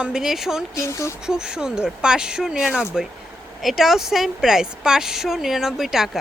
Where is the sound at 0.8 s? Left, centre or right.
Left.